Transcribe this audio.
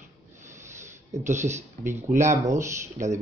Entonces vinculamos la